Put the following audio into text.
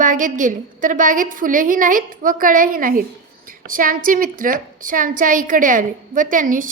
बागेत गेले तर बागेत फुलेही नाहीत व कळ्याही नाहीत. श्यामचे मित्र श्यामच्या आईकडे आले व त्यांनी.